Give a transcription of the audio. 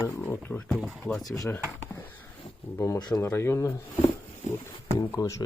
Ну, трошки в лаці вже, бо машина районна. Тут інколи щось.